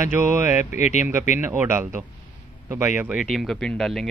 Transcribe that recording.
जो है ATM का पिन वो डाल दो। तो भाई अब ATM का पिन डालेंगे।